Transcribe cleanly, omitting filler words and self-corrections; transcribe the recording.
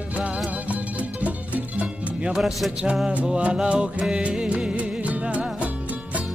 Me habrás echado a la hoguera.